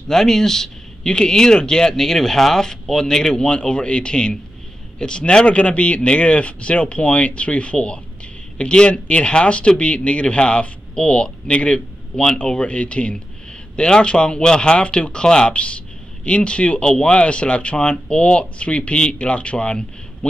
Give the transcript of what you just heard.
That means you can either get negative half or negative 1 over 18. It's never going to be negative 0.34. Again, it has to be negative half or negative 1 over 18. The electron will have to collapse into a 1s electron or 3p electron.